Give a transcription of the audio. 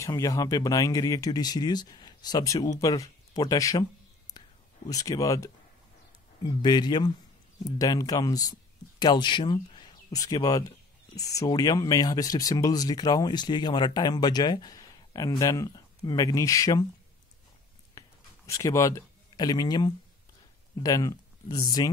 हम यहाँ पे बनाएंगे रिएक्टिविटी सीरीज। सबसे ऊपर पोटेशियम, उसके बाद barium, then comes calcium, उसके बाद सोडियम। मैं यहाँ पे सिर्फ सिंबल्स लिख रहा हूँ इसलिए कि हमारा टाइम बच जाए। And then magnesium, उसके बाद aluminium, then zinc.